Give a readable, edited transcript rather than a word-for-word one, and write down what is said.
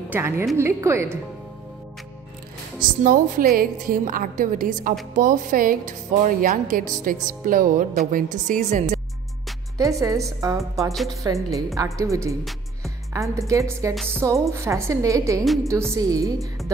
Tanion liquid. Snowflake theme activities are perfect for young kids to explore the winter season. This is a budget-friendly activity and the kids get so fascinating to see the